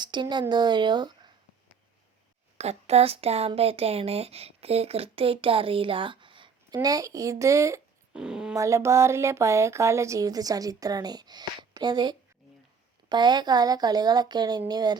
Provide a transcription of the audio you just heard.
എന്തോ ഒരു കത്ത സ്റ്റാമ്പേറ്റാണ്, എനിക്ക് കൃത്യമായിട്ട് അറിയില്ല. പിന്നെ ഇത് മലബാറിലെ പഴയകാല ജീവിത ചരിത്രമാണ്. പിന്നെ ഇത് പഴയകാല കളികളൊക്കെയാണ് ഇനി.